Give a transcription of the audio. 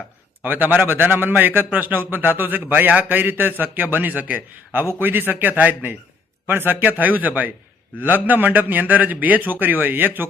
હવે તમારા બધાના મનમાં એક જ પ્રશ્ન ઉત્પન્ન થતો છે કે ભાઈ, આ કઈ રીતે શક્ય બની શકે? આવું કોઈ દી શક્ય થાય જ નહીં. પણ શક્ય થયું છે ભાઈ. લગ્ન મંડપની અંદર જ બે છોકરી હોય, એક છોકરી.